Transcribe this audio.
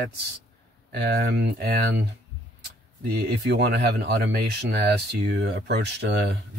And if you want to have an automation as you approach the